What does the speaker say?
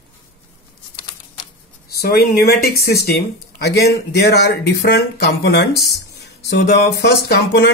So in pneumatic system, again there are different components. So the first component